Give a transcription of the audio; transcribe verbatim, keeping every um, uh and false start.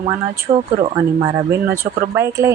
મામાનો છોકરો અને મારા બેનનો છોકરો બાઇક લઈ.